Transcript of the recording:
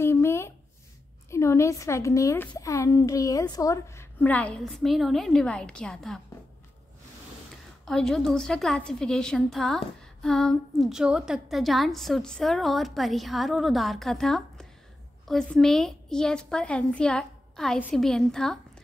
में इन्होंने स्फेगनेल्स, एंड्रियल्स और म्रायल्स में इन्होंने डिवाइड किया था। और जो दूसरा क्लासिफिकेशन था जो तख्ताजान, सुटसर और परिहार और उदार का था, उसमें ये as per NCICBN था।